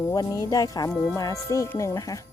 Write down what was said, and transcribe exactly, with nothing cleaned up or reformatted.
วันนี้ได้ขาหมูมาซีกหนึ่งนะคะ